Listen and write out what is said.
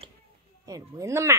And win the match.